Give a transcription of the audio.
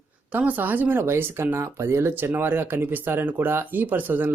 తమ సహజమైన వయసు కన్నా 10 ఏళ్ళు చిన్నవారుగా కనిపిస్తారని కూడా ఈ పరిశోధనలో.